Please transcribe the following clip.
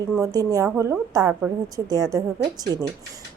মধ্যে নেওয়া হলো। তারপরে হচ্ছে দেওয়া হবে চিনি।